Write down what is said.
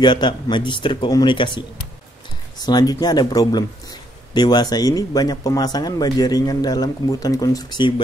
Gata, Magister Komunikasi. Selanjutnya ada problem. Dewasa ini banyak pemasangan baja ringan dalam kebutuhan konstruksi.